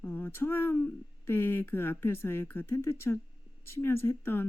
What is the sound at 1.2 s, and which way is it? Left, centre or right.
Speech, left.